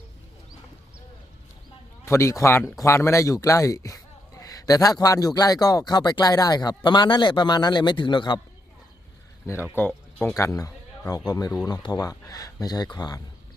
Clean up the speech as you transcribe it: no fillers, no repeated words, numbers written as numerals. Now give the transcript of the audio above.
พอดีควานไม่ได้อยู่ใกล้ แต่ถ้าควานอยู่ใกล้ก็เข้าไปใกล้ได้ครับ ประมาณนั้นแหละประมาณนั้นแหละไม่ถึงหรอกครับ นี่เราก็ป้องกันเนาะเราก็ไม่รู้เนาะเพราะว่าไม่ใช่ควาน